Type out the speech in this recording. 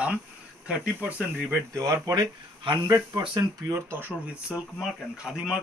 দাম 30% রিবেট দেওয়ার পরে 100% pure tussar with silk mark and khadi mark.